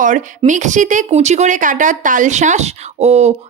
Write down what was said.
পর মিক্সিতে কুচি করে কাটা তালশাঁস ও।